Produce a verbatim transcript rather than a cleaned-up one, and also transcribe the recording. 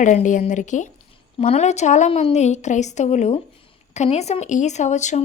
అండి అందరికీ. మనలో చాలామంది క్రైస్తవులు కనీసం ఈ సంవత్సరం.